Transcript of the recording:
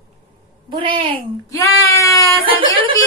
Bureng. Yes! I'm Ilvi.